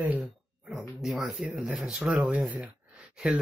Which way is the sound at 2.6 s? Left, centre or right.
Centre.